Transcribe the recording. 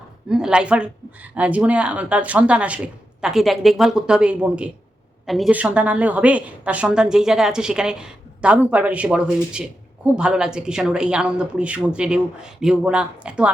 লাইফার জীবনে তার সন্তান আসবে, তাকে দেখভাল করতে হবে এই বোনকে। তার নিজের সন্তান আনলে হবে, তার সন্তান যেই জায়গায় আছে সেখানে দারুণ পারভারিশে বড় হয়ে উঠছে। খুব ভালো লাগছে কৃষাণুর এই আনন্দপুরীর সমুদ্রে ঢেউ ঢেউ গোনা, এত।